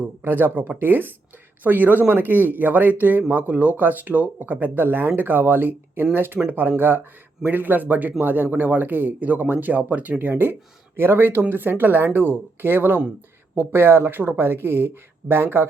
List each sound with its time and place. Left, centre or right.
0.3 s a man's voice: right